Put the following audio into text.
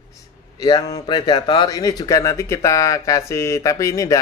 Yang Predator ini juga nanti kita kasih, tapi ini